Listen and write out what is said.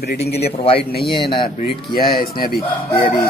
Breeding के लिए provide नहीं है, ना ब्रीड किया है इसने अभी। ये अभी।